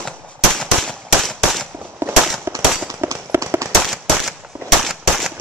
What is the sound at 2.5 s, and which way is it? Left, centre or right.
Firecracker, right.